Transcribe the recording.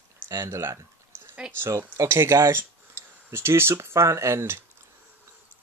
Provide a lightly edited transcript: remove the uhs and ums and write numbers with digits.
And Aladdin. Right. So, okay, guys. Mysterious Superfan and.